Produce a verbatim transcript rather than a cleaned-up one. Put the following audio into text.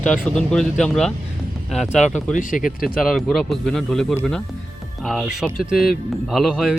এটা শোধন করে যদি আমরা চারাটা করি, সেক্ষেত্রে চারার গোড়া পচবে না, ঢলে পড়বে না। আর সবচেয়ে ভালো হয়।